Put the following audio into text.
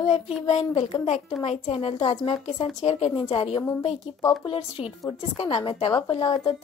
Everyone, welcome back to my channel. तो आज मैं आपके साथ शेयर करने जा रही हूँ मुंबई की popular street food जिसका नाम है तवा पुलाव। तो